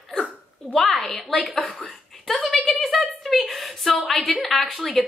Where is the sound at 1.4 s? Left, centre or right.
Left.